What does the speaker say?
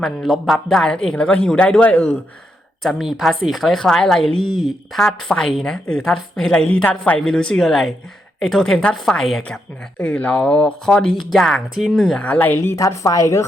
มันลบ buff ได้นั่นเองแล้วก็ฮิวได้ด้วยเออ จะมี passive คล้ายๆไลลี่ธาตุไฟนะเออธาตุไลลี่ธาตุไฟไม่รู้ชื่ออะไรไอโทเทมธาตุไฟอะครับนะเออแล้วข้อดีอีกอย่างที่เหนือไลลี่ธาตุไฟก็